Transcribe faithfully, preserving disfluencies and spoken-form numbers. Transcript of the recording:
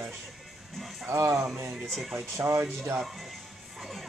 Oh man, gets hit by charged up.